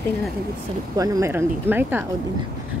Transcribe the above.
Tingnan natin dito sa loob kung ano mayroon dito. May tao din.